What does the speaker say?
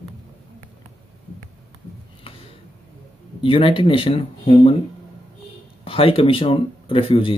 United Nation Human High Commission on Refugees.